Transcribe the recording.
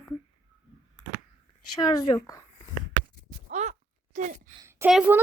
Şarj yok. Aa, telefonu.